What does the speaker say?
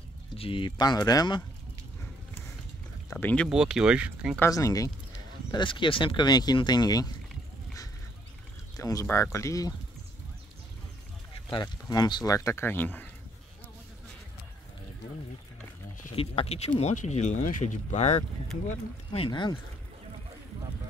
De panorama. Tá bem de boa aqui hoje, não tem quase ninguém. Parece que sempre que eu venho aqui não tem ninguém. Tem uns barcos ali. Deixa eu parar aqui pra arrumar meu celular que tá caindo. É bonito, né? Aqui tinha um monte de lancha, de barco. Agora não tem mais nada.